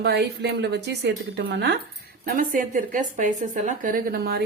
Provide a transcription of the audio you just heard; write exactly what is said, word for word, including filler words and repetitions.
ரொம்ப ஹை ஃப்ளேமில் வச்சு சேர்த்துக்கிட்டோம்னா நம்ம சேர்த்துருக்க ஸ்பைசஸ் எல்லாம் கருகுன மாதிரி.